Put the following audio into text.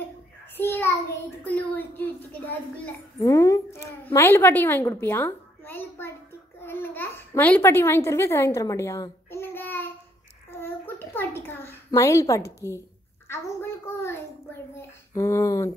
சீலாங்க இதுக்குள்ள ஒளிச்சு வச்சுக்கிட்டு அதுக்குள்ள. ம், மயில் பாட்டியும் வாங்கி கொடுப்பியா? மயில் பாட்டிக்கு என்னங்க? மயில் பாட்டியும் வாங்கி தருவியா, வாங்கி தர மாட்டியா? என்னங்க? குட்டி பாட்டிக்கா? மயில் பாட்டிக்கு. அவங்களுக்கும் வாங்கி போடுவேன். ம்.